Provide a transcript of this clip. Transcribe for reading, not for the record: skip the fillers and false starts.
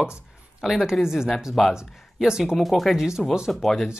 além daqueles snaps base. E assim como qualquer distro, você pode adicionar